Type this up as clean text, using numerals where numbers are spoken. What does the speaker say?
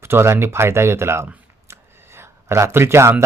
चोरांनी फायदा घेतला. रात्रीच्या अंधारात.